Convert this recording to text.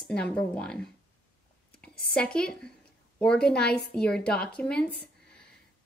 Number one. Second, organize your documents.